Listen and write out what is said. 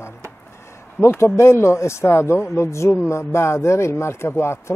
Molto bello è stato lo zoom Baader, il Mark 4.